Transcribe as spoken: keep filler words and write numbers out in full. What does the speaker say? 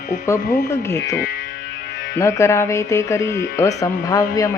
उपभोग घेतो. न करावे ते करी असंभाव्य.